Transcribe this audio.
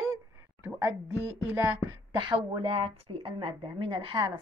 تؤدي إلى تحولات في المادة من الحالة.